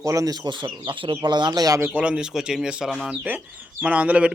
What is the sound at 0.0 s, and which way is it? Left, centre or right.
Speech, right.